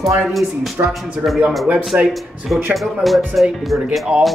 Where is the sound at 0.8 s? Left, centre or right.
Right.